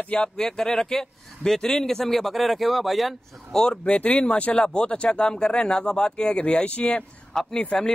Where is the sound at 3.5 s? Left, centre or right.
Centre.